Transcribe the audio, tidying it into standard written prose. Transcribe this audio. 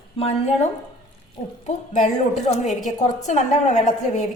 മഞ്ഞളും ഉപ്പും വെള്ളം ഇട്ടിട്ട് ഒന്ന് വേവിക്കുക. കുറച്ച് നല്ല വെള്ളത്തിൽ.